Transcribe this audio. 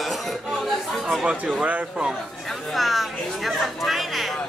How about you? Where are you from? I'm from Thailand.